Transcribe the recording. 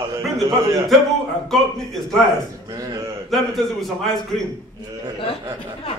Bring the pie to the table and cut me a slice. Let me taste it with some ice cream.